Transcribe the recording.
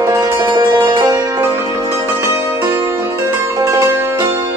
(no speech)